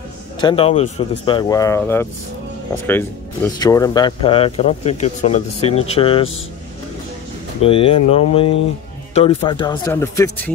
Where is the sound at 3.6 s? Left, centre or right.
Centre.